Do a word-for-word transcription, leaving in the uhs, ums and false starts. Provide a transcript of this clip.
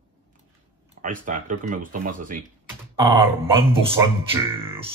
Ahí está, creo que me gustó más así. Armando Sánchez.